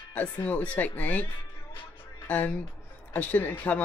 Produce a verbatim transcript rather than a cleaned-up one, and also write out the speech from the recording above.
That's the Immortal Technique. Um, I shouldn't have come.